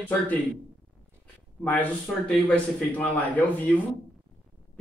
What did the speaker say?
Sorteio. Mas o sorteio vai ser feito uma live ao vivo.